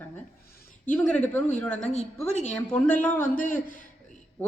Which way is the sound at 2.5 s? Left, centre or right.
Centre.